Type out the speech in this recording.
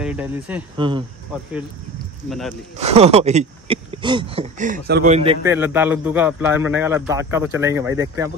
दिल्ली से और फिर मनाली। चल कोई नहीं, देखते हैं लद्दाख लद्दू का प्लान बनेगा, लद्दाख का तो चलेंगे भाई, देखते हैं।